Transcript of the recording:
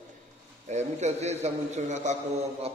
Muitas vezes a munição já está com a